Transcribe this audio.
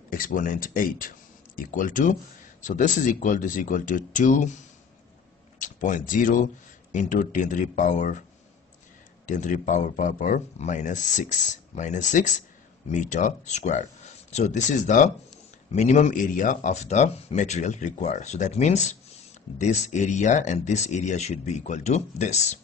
Exponent 8 equal to, so this is equal to 2.0 into 10 to the power minus 6 meter square. So this is the minimum area of the material required. So that means this area and this area should be equal to this.